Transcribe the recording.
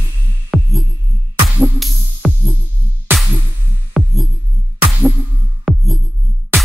(no speech)